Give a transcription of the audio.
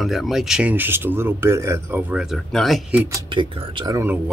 That might change just a little bit over at there. Now, I hate pick guards. I don't know why.